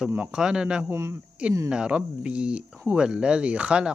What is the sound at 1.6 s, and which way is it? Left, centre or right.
Speech, centre.